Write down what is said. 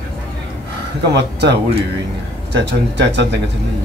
今日真係好暖嘅，真係真正嘅春天。